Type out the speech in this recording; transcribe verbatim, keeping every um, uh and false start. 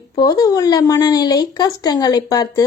இப்போது உள்ள மனநிலை கஷ்டங்களை பார்த்து.